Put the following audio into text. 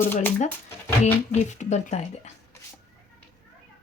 ಗುರುಗಳಿಂದ ಏನು ಗಿಫ್ಟ್ ಬರ್ತಾ ಇದೆ?